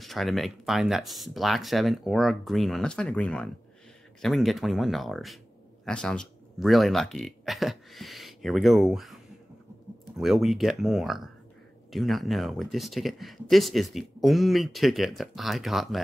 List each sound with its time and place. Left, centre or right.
0.0 s speech: centre